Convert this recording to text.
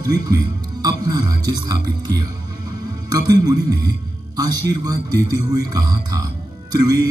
द्वीप में अपना राज्य स्थापित किया। कपिल मुनि ने आशीर्वाद देते हुए कहा था, त्रिवे।